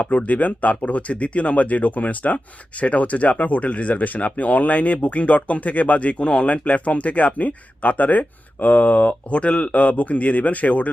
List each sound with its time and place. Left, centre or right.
0.0 s speech: left